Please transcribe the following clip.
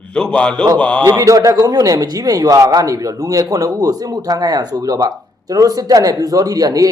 လုတ်ပါလုတ်ပါ။ နေပြည်တော်တပ်ကုန်းမြို့နယ်မကြီးပင်ရွာကနေပြီးတော့လူငယ်9ဦးကိုစစ်မှုထမ်းခိုင်းရဆိုပြီးတော့ဗကျွန်တော်တို့စစ်တပ်နဲ့ပြူစောတိတွေကနေ